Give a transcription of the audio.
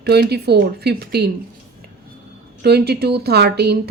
24, 15, 22, 13।